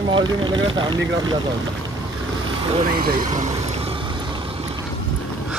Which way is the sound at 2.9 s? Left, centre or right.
Right.